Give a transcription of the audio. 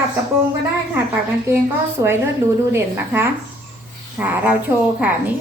ตัดกระโปรงก็ได้ค่ะตัดกางเกงก็สวยเลิศหรูดูเด่นนะคะ ค่ะเราโชว์ค่ะนี่